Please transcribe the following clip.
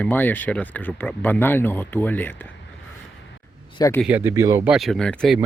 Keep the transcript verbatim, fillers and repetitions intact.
Немає, ще раз кажу, про- банального туалета. Всяких я дебілів бачив, але як цей.